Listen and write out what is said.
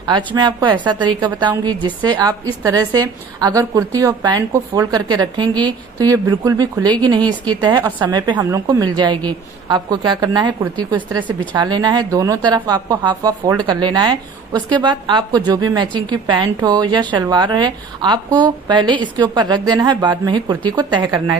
आज मैं आपको ऐसा तरीका बताऊंगी जिससे आप इस तरह से अगर कुर्ती और पैंट को फोल्ड करके रखेंगी तो ये बिल्कुल भी खुलेगी नहीं इसकी तह और समय पे हम लोग को मिल जाएगी। आपको क्या करना है, कुर्ती को इस तरह से बिछा लेना है, दोनों तरफ आपको half half fold कर लेना है। उसके बाद आपको जो भी मैचिंग की पैंट हो या शलवार है आपको पहले इसके ऊपर रख देना है, बाद में ही कुर्ती को तह करना है।